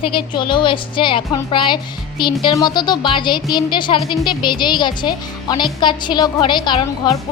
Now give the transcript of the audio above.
থেকে চলেও এসছে। এখন প্রায় 3টের মতো তো বাজেই, 3টে 3:30 বেজেই গেছে। অনেক কাজ ছিল ঘরে, কারণ ঘর।